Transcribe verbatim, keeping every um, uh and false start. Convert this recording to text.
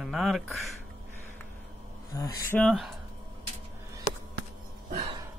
În arc. Așa.